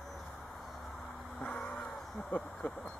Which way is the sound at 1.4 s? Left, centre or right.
Centre.